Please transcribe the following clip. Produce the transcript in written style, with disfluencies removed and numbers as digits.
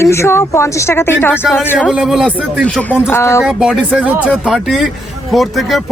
350 টাকাতে এই টপস তিনটা কালারই অ্যাভেলেবল আছে, 350 টাকা। বডি সাইজ হচ্ছে 34 থেকে।